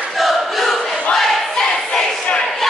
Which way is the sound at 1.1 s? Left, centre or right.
Centre.